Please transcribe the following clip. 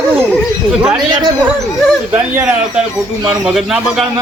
સુધારી યાર, તું સુધારી યાર, તારે ખોટું મારું મગજ ના બગાડ.